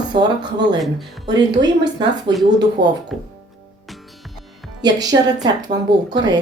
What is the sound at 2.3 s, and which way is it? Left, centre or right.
Speech, centre.